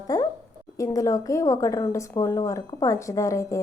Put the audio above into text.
ఇందులోకి 1-2 స్పూన్ల వరకు పంచదార అయితే.